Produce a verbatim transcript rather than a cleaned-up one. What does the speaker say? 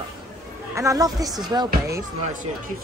And I love this as well, babe. Nice, yeah. It keeps